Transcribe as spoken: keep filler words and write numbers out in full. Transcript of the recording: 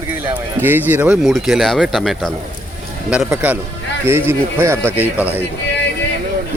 KG ఇరవై, మూడు కేజీల యాభై టమాటాలు. మిరపకాయలు కేజీ ముప్పై, అర్ధ కేజీ పదహైదు.